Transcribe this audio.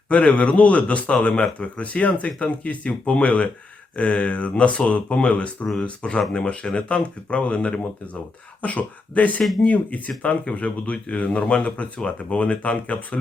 Перевернули, достали мертвих росіян, цих танкістів, помили насос, помили з пожарної машини танк, відправили на ремонтний завод. А що, 10 днів, і ці танки вже будуть нормально працювати, бо вони танки абсолютно.